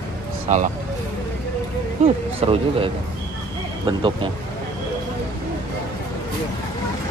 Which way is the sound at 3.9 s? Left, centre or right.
Centre.